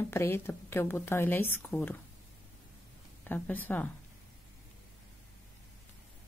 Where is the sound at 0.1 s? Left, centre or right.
Centre.